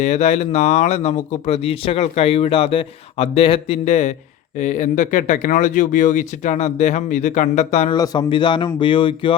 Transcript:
ഏതായാലും നാളെ നമുക്ക് പ്രതീക്ഷകൾ കൈവിടാതെ അദ്ദേഹത്തിൻ്റെ എന്തൊക്കെ ടെക്നോളജി ഉപയോഗിച്ചിട്ടാണ് അദ്ദേഹം ഇത് കണ്ടെത്താനുള്ള സംവിധാനം ഉപയോഗിക്കുക.